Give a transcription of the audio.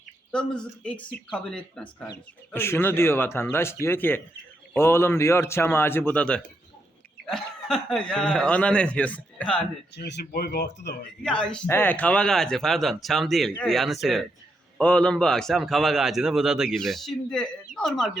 Damızlık eksik kabul etmez kardeşim. Öyle bir şey Şunu diyor vatandaş, diyor ki oğlum diyor çam ağacı budadı. Ya Ona ne diyorsun? Yani Kimisi boy kavakta da var. Ya işte. He, kavak ağacı pardon, çam değil. Yanlış söylüyorum. Evet, evet. Oğlum bu akşam kavak ağacını budadı gibi. Şimdi normal bir